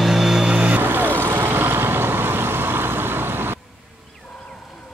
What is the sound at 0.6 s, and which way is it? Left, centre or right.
Vehicle, right.